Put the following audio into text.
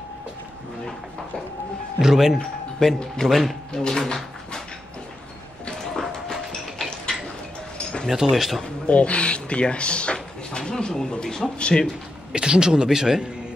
Rubén, ven, Rubén. Mira todo esto. Hostias. ¿Estamos en un segundo piso? Sí. Esto es un segundo piso, ¿eh?